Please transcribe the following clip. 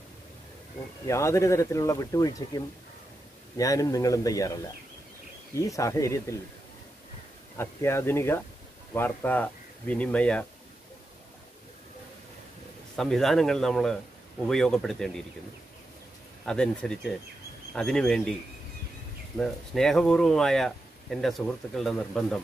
യാതൊരു തരത്തിലുള്ള വിട്ടുവീഴ്ചയ്ക്കും ഞാനും നിങ്ങളും തയ്യാറല്ല. ഈ സാഹചര്യത്തിൽ അത്യാധുനിക വാർത്താ വിനിമയ സംവിധാനങ്ങൾ നമ്മൾ ഉപയോഗപ്പെടുത്തേണ്ടിയിരിക്കുന്നു. അതനുസരിച്ച് അതിനുവേണ്ടി സ്നേഹപൂർവമായ എൻ്റെ സുഹൃത്തുക്കളുടെ നിർബന്ധം.